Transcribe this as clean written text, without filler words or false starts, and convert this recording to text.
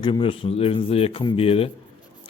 Gömüyorsunuz. Evinize yakın bir yere.